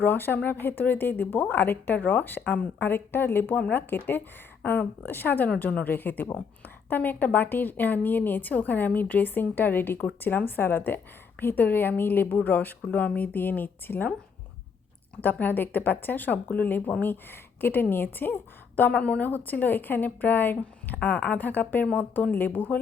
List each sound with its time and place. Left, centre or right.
0.0 s a woman's voice: left
15.2 s speech: left
18.8 s a woman's voice: left